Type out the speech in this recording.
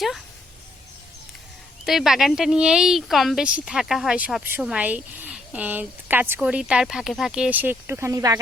তো এই বাগানটা নিয়েই কম বেশি থাকা হয় সব সময়, কাজ করি, তার ফাঁকে ফাঁকে এসে একটুখানি বাগান।